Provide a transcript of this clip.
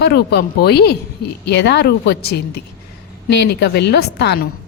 రూపం పోయి యథారూపొచ్చింది. నేనిక వెళ్ళొస్తాను.